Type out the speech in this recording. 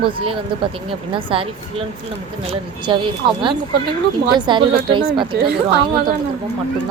வந்து பார்த்தீங்க அப்படின்னா saree full and full நமக்கு நல்லா ரிச்சாகவே இருக்குங்க. இந்த சாரியோட ப்ரைஸ் பார்த்தீங்கன்னா வெறும் 550 ரூபாய் மட்டும்தான்.